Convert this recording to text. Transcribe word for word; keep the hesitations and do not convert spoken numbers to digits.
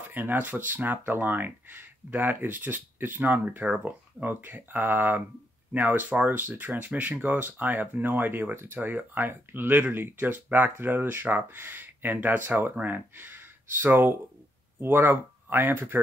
And that's what snapped the line. That is just, it's non-repairable. Okay. Um, now, as far as the transmission goes, I have no idea what to tell you. I literally just backed it out of the shop, and that's how it ran. So what I, I am prepared.